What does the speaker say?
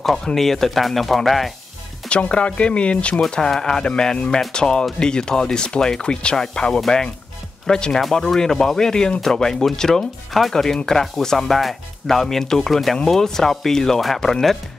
ៗគ្នាទៅតាមនឹងផងដែរ។ ចុងក្រោយគេមានឈ្មោះថា Adamant Metal Digital Display Quick Charge Power Bank។ រចនាបថរូបរាងរបស់វារាងទ្រវែង4ជ្រុងហើយក៏រាងក្រាស់គួរសមដែរដោយមានតួខ្លួនទាំងមូលស្រោបពីលោហៈប្រណិត។